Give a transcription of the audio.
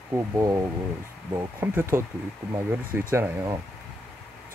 있고 뭐 컴퓨터도 있고 막 이럴 수 있잖아요.